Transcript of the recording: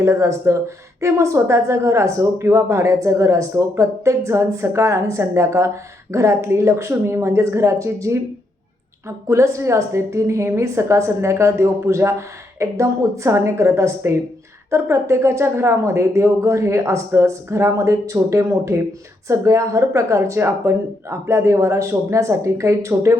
असतं. ते मग स्वतःचं घर असो किंवा भाड्याचं घर असो, प्रत्येकजण सकाळ आणि संध्याकाळ घरातली लक्ष्मी म्हणजेच घराची जी कुलस्त्री असते ती नेहमी सकाळ संध्याकाळ देवपूजा एकदम उत्साहाने करत असते. तर प्रत्येकाच्या घरामध्ये देवघर हे असतंच. घरामध्ये छोटे मोठे सगळ्या हर प्रकारचे आपण आपल्या देवाला शोभण्यासाठी काही छोटे.